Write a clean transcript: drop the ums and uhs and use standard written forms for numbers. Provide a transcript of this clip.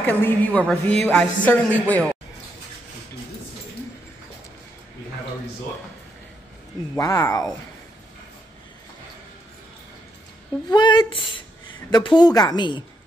I can leave you a review. I certainly will. We have a resort. Wow. What? The pool got me.